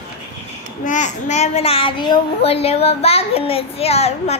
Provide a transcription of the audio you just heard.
मैं बना रही हूँ भोले बाबा, गणेश जी और।